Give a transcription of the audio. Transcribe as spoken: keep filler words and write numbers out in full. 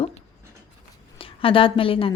ಅದಾದಮೇಲೆ ನಾನು.